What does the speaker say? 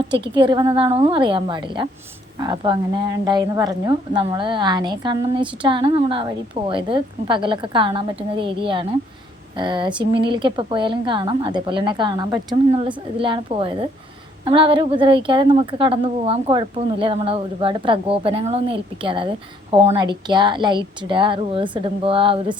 ഒറ്റയ്ക്ക് കയറി വന്നതാണോ എന്നും അറിയാൻ പാടില്ല. അപ്പോൾ അങ്ങനെ ഉണ്ടായിന്ന് പറഞ്ഞു. നമ്മൾ ആനയെ കാണണമെന്ന് വെച്ചിട്ടാണ് നമ്മൾ ആ വഴി പോയത്. പകലൊക്കെ കാണാൻ പറ്റുന്നൊരു ഏരിയയാണ്. ചിമ്മിനിയിലേക്ക് എപ്പോൾ പോയാലും കാണാം, അതേപോലെ തന്നെ കാണാൻ പറ്റും എന്നുള്ള ഇതിലാണ് പോയത്. നമ്മൾ അവരെ ഉപദ്രവിക്കാതെ നമുക്ക് കടന്നു പോകാം, കുഴപ്പമൊന്നുമില്ല. നമ്മൾ ഒരുപാട് പ്രകോപനങ്ങളൊന്നും ഏൽപ്പിക്കാതെ, അത് ഹോൺ അടിക്കുക, ലൈറ്റ് ഇടുക, റിവേഴ്സ് ഇടുമ്പോൾ ആ ഒരു.